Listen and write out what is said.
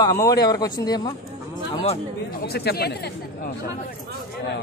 అమ్మఒడి ఎవరికి వచ్చింది అమ్మా? అమ్మఒడి ఒకసారి చెప్పండి.